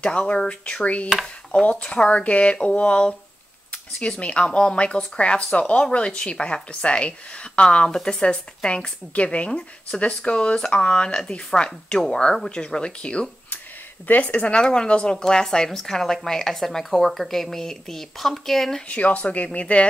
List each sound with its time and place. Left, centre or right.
0.0 s speech: left
4.2 s speech: left
14.0 s speech: left
14.5 s speech: centre
18.9 s speech: left